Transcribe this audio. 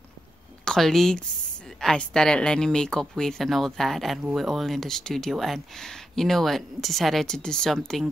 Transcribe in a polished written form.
Colleagues I started learning makeup with and all that, and we were all in the studio, and you know what, decided to do something.